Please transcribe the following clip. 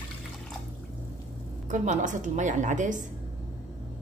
كل ما نقصت المي عن العدس.